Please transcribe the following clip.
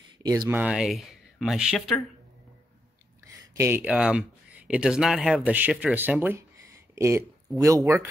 Is my shifter. Okay, it does not have the shifter assembly. It will work.